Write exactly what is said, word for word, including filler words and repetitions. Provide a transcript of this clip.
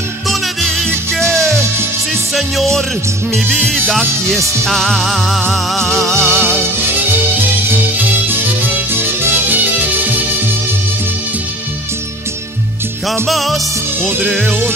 Le dije, sí señor, mi vida aquí está. Jamás podré olvidar.